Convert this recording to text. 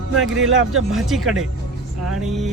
रत्नागिरीला आमच्या भाचीकडे आणि.